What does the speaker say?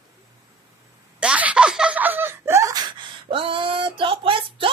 Top West.